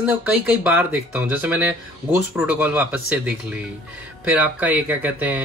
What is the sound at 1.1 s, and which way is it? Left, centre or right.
Speech, centre.